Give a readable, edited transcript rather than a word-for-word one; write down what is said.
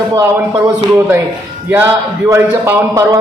पावन पर्व सुरू होत आहे. या दिवाळीच्या पावन पर्वा.